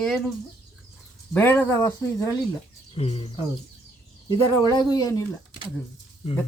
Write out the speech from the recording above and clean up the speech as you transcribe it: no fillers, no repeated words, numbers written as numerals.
ಏನು ಬೇಡದ ವಸ್ತು ಇದರಲ್ಲಿ ಇಲ್ಲ. ಹೌದು, ಇದರ ಒಳಗೂ ಏನಿಲ್ಲ ಅದು.